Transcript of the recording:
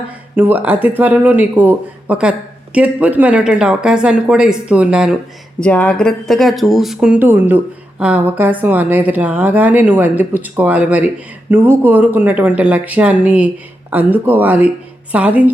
నువ్వు అతి త్వరలో నీకు ఒక అత్యద్భుతమైనటువంటి అవకాశాన్ని కూడా ఇస్తూ ఉన్నాను. జాగ్రత్తగా చూసుకుంటూ ఉండు. ఆ అవకాశం అనేది రాగానే నువ్వు అందిపుచ్చుకోవాలి. మరి నువ్వు కోరుకున్నటువంటి లక్ష్యాన్ని అందుకోవాలి, సాధించాలి.